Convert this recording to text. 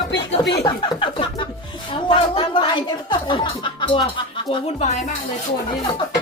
กะปิกะปิ เอา กลัววุ่นวาย กลัวกลัววุ่นวายมากเลยกลัวนี่เลย